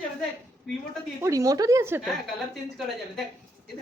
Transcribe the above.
যাবে দেখ, রিমোটটা দিয়ে। ও রিমোটও দিয়েছে তো। হ্যাঁ, কালার চেঞ্জ করা যাবে দেখ।